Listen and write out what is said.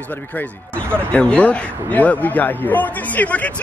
It's about to be crazy. And look what we got here. Oh, did she look at you?